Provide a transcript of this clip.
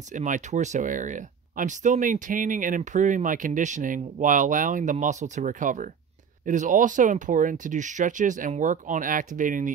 in my torso area. I'm still maintaining and improving my conditioning while allowing the muscle to recover. It is also important to do stretches and work on activating the